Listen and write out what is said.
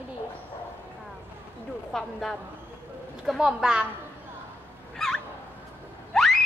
ดี อีดูดความดำ อีกระหม่อมบาง